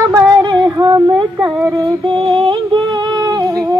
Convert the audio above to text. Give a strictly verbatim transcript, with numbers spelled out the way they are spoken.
मरहम कर देंगे।